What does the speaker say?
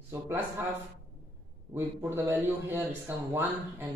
So plus half, we put the value here, it's come 1, and